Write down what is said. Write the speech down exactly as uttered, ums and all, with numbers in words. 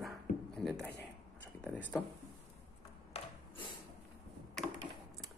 En detalle. Vamos a quitar esto.